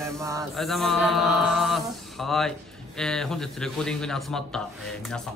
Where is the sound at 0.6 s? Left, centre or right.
Centre.